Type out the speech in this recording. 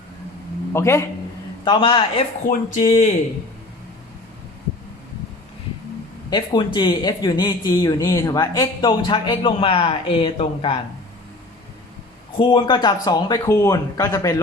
โอเค ต่อมา f คูณ g f คูณ g f อยู่นี่ g อยู่นี่ ถือว่า x ตรงชัก x ลงมา a ตรงกัน คูณก็จับ 2 ไปคูณก็จะเป็น